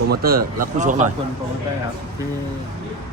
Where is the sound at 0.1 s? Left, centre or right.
Right.